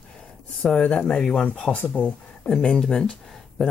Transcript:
So that may be one possible amendment. But